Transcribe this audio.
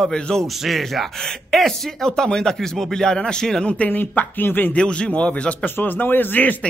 Ou seja, esse é o tamanho da crise imobiliária na China. Não tem nem para quem vender os imóveis, as pessoas não existem.